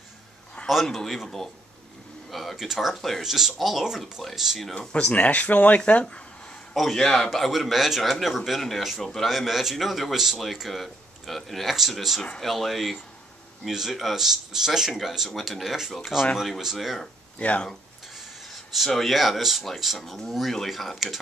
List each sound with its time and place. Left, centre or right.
0.8 s speech: centre
2.6 s speech: centre
4.7 s speech: centre
5.1 s speech: left
6.0 s a sound: centre
6.7 s a man's voice: centre
17.4 s speech: left
18.1 s snort: centre
18.9 s speech: centre